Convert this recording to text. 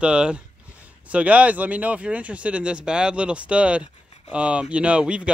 stud. So guys, let me know if you're interested in this bad little stud. You know, we've got